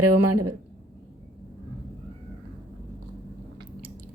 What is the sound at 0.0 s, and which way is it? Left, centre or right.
Speech, right.